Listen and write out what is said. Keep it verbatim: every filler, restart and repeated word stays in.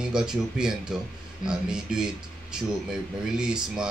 Go through pain too, mm-hmm. And me do it through, me, me release my.